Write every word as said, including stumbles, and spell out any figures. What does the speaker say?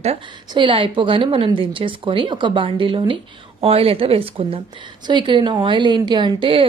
So ఇలా అయిపోగానే మనం దించేసుకొని ఒక బాండీలోని ఆయిల్ అయితే వేసుకుందాం. సో ఇక్కడ నేను ఆయిల్ ఏంటి అంటే